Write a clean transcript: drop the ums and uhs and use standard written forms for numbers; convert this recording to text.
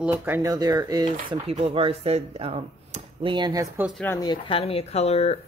Look, I know there is some people have already said, Leanne has posted on the Academy of Color.